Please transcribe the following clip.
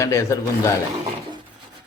ఎసరు గుంజాలి.